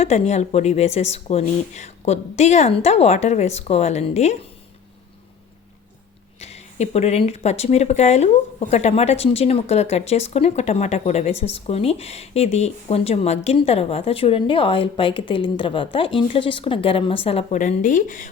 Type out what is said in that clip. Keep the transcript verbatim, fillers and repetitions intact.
ధనియాల పొడి వేసేసుకొని కొద్దిగా అంతా వాటర్ వేసుకోవాలండి. ఇప్పుడు రెండు పచ్చిమిరపకాయలు, ఒక టమాటా చిన్న చిన్న ముక్కలు కట్ చేసుకొని ఒక టమాటా కూడా వేసేసుకొని ఇది కొంచెం మగ్గిన తర్వాత చూడండి, ఆయిల్ పైకి తేలిన తర్వాత ఇంట్లో చేసుకున్న గరం మసాలా పొడి అండి.